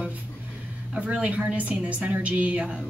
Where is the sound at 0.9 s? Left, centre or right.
Right.